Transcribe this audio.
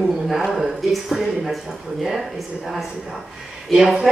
Où on a extrait les matières premières, etc. etc. Et en fait,